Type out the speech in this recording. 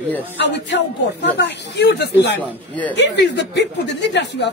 I will tell God, Father, heal this land. If it's the people, the leaders you have.